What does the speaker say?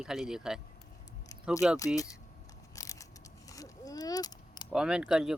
ખાલી દેખાય. શું કેવું પિયુષ? કોમેન્ટ કરજો.